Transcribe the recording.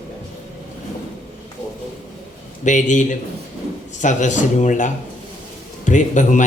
വേദിയിലും സദസ്സിലുമുള്ള.